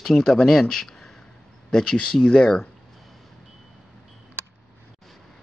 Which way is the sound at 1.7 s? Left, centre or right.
Left.